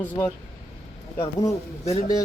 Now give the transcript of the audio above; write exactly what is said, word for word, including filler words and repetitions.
Var. Yani bunu belirleyen